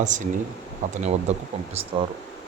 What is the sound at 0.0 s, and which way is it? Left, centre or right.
Speech, right.